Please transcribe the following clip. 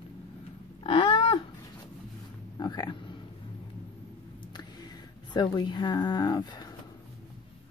Ah, okay. So we have